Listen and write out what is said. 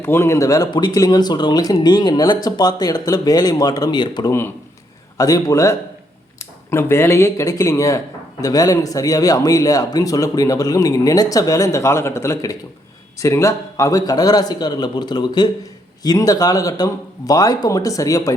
போனுங்க, இந்த வேலை பிடிக்கலைங்கன்னு சொல்கிறவங்களுக்கு நீங்கள் நினச்சி பார்த்த இடத்துல வேலை மாற்றம் ஏற்படும். அதே போல் நான் வேலையே கிடைக்கலைங்க, இந்த வேலை எனக்கு சரியாகவே அமையல அப்படின்னு சொல்லக்கூடிய நபர்களுக்கும் நீங்கள் நினைச்ச வேலை இந்த காலகட்டத்தில் கிடைக்கும். சரிங்களா? அவை கடகராசிக்காரர்களை பொறுத்தளவுக்கு இந்த காலகட்டம் வாய்ப்பை மட்டும் சரியாக